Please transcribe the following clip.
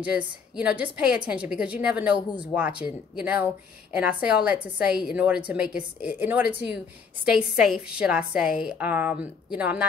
Just pay attention because you never know who's watching, you know. And I say all that to say, in order to make it, in order to stay safe, should I say, you know, I'm not